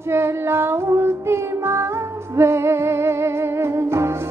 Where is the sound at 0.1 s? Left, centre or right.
Right.